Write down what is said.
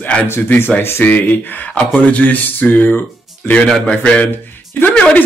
And to this I say apologies to Leonard, my friend. He told me all this.